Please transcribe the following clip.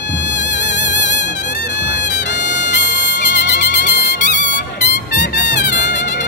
(no speech)